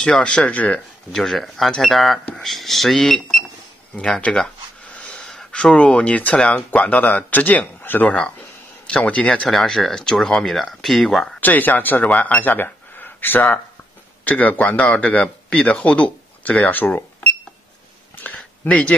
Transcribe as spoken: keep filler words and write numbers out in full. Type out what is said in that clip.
需要设置就是按菜单十一，你看这个，输入你测量管道的直径是多少？像我今天测量是九十毫米的 P E 管，这一项设置完，按下边十二，这个管道这个壁的厚度，这个要输入内径。